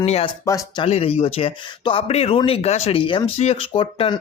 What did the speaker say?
આસપાસ ચાલી રહ્યો છે. તો આપણી રૂની ગાંસડી એમસીએક્સ કોટન.